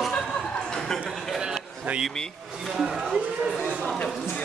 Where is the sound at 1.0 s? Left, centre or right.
Centre.